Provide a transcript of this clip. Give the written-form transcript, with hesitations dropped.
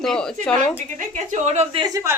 তো চলো। ডেকে ডেকে চোর অব্দি এসে।